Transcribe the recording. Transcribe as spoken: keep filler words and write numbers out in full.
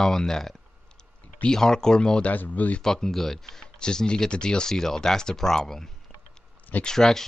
On that. Beat hardcore mode, that's really fucking good. Just need to get the D L C though, that's the problem. Extraction.